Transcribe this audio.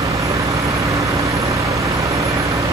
(no speech)